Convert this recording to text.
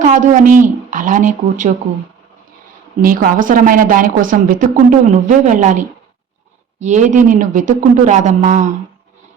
కాదు అని అలానే కూర్చోకు. నీకు అవసరమైన దానికోసం వెతుక్కుంటూ నువ్వే వెళ్ళాలి. ఏది నిన్ను వెతుక్కుంటూ రాదమ్మా.